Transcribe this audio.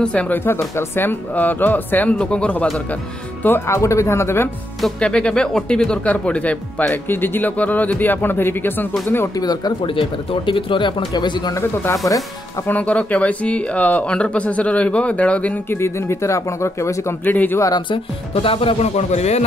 Same ରହିଥିବା ଦରକାର, same ଲୋକଙ୍କର ହେବା ଦରକାର। ତ ଆଉ ଗୋଟେ ବି ଧ୍ୟାନ ଦେବେ, ତ କେବେ କେବେ OTP ଦରକାର ପଡ଼ିଯାଇପାରେ କି ଡିଜି ଲକରର ଯଦି ଆପଣ ଭେରିଫିକେସନ କରୁଛନ୍ତି, OTP ଦରକାର ପଡ଼ିଯାଇପାରେ। ତ OTP ଥ୍ରୋରେ ଆପଣ KYC କରିନେବେ। ତ ତାପରେ ଆପଣଙ୍କର KYC under ପ୍ରୋସେସରେ ରହିବ, 1.5 ଦିନ କି 2 ଦିନ ଭିତରେ ଆପଣଙ୍କର KYC complete ହେଇଯିବ ଆରାମସେ। ତ ତାପରେ ଆପଣ କ'ଣ କରିବେ?